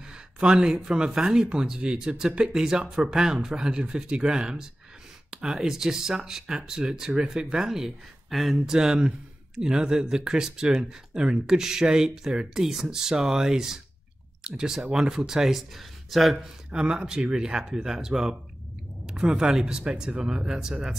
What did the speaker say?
Finally, from a value point of view, to pick these up for £1 for 150 grams is just such absolute terrific value. And you know, the crisps are in good shape, they're a decent size, and just that wonderful taste. So I'm actually really happy with that as well. From a value perspective, that's